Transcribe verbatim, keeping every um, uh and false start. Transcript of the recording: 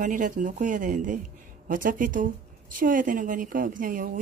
반이라도 놓고 해야 되는데 어차피 또 치워야 되는 거니까 그냥 요.